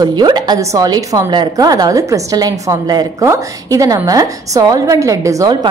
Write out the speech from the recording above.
Solute அது solid ஃபார்ம்ல இருக்கு, அதாவது கிறிஸ்டலைன் ஃபார்ம்ல இருக்கு. இதை நம்ம சால்வெண்ட்ல டிசால்வ்.